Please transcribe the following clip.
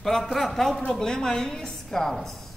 Para tratar o problema em escalas.